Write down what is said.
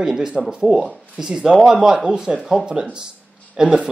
and verse number 4. He says, though I might also have confidence in the